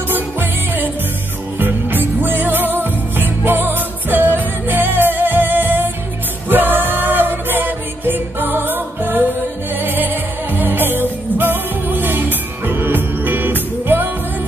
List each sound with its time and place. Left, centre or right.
0.1 s music: right